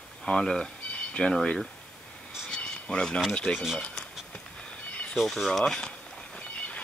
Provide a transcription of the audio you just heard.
Honda generator. What I've done is taken the filter off.